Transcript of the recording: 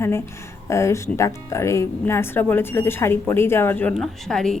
এখানে ডাক্তার, এই নার্সরা বলেছিল যে শাড়ি পরেই যাওয়ার জন্য, শাড়ি।